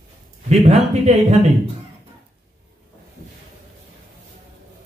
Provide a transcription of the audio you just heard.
বিভ্রান্তিটা এখানেই।